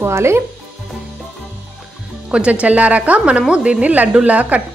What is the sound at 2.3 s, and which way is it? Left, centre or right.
Speech, right.